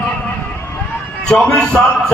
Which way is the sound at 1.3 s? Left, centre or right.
Centre.